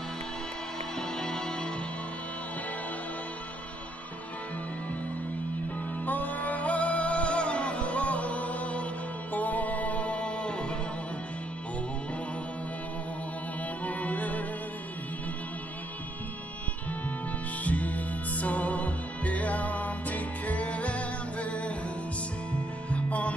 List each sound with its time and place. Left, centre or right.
0.9 s music: centre
6.0 s music: left; by 10.8 s centre
13.8 s music: left
17.6 s music: left
22.8 s music: left